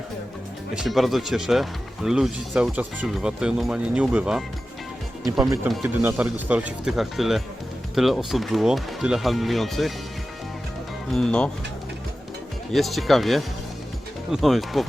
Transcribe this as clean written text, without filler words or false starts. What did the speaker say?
Ja się bardzo cieszę. Ludzi cały czas przybywa, to normalnie nie ubywa. Nie pamiętam, kiedy na targu staroci w Tychach tyle osób było, tyle handlujących. No, jest ciekawie. No, jest.